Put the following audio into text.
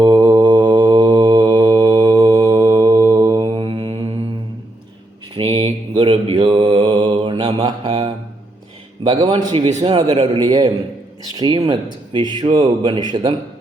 ஸ்ரீ குருப்யோ நமஹ. பகவான் ஸ்ரீ விஸ்வநாதர் அருளிய ஸ்ரீமத் விஸ்வ உபனிஷதம்.